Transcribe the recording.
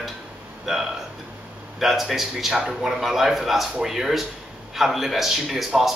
That's basically chapter one of my life for the last 4 years, how to live as cheaply as possible.